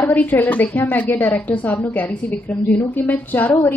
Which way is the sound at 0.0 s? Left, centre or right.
Left.